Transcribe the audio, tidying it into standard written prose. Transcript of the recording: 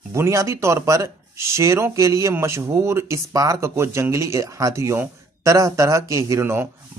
बुनियादी तौर पर शेरों के लिए मशहूर इस पार्क को जंगली हाथियों, तरह तरह के हिरणों,